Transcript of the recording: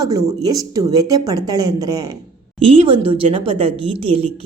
ಮಗಳು ಎಷ್ಟು ವ್ಯಥೆ ಪಡ್ತಾಳೆ ಅಂದರೆ ಈ ಒಂದು ಜನಪದ ಗೀತೆಯಲ್ಲಿ.